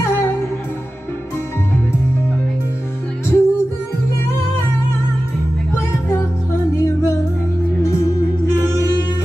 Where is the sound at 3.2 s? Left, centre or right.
Left.